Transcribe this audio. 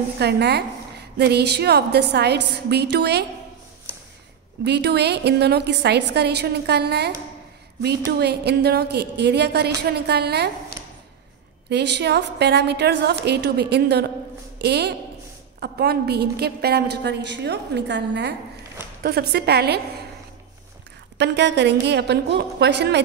करना है। The ratio of the sides B to A, B to A इन दोनों की साइड्स का रेशियो निकालना है, B to ए इन दोनों के एरिया का रेशियो निकालना है, ratio of perimeters of A to B, इन दोनों ए अपॉन बी इनके पैरामीटर का रेशियो निकालना है। तो सबसे पहले अपन क्या करेंगे, अपन को क्वेश्चन में।